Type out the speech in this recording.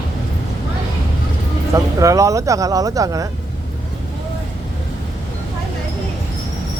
เดี๋ยวรอรถจอดกันรอรถจอดกันนะ ใช่ไหมพี่?